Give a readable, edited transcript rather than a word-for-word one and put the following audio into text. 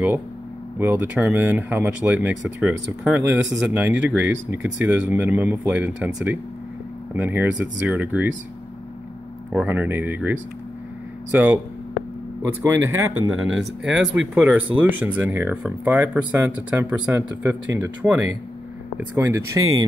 Will determine how much light makes it through. So currently this is at 90 degrees, and you can see there's a minimum of light intensity. And then here's at 0 degrees, or 180 degrees. So what's going to happen then is as we put our solutions in here from 5% to 10% to 15 to 20, it's going to change.